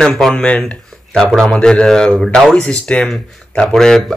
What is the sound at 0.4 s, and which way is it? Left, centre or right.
Speech, centre.